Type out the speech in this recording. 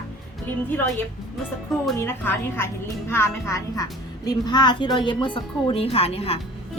ริมที่เราเย็บเมื่อสักครู่นี้นะคะนี่ค่ะ เห็นริมผ้าไหมคะนี่ค่ะ ริมผ้าที่เราเย็บเมื่อสักครู่นี้ค่ะนี่ค่ะ